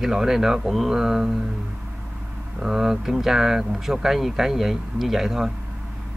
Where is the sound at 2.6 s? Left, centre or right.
Centre.